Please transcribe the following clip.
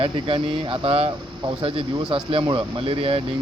या ठिकाणी आता पावसाचे दिवस असल्यामुळं मलेरिया, डेंग्यू.